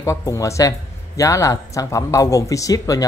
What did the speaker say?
Các bác cùng xem. Giá là sản phẩm bao gồm phí ship rồi nha.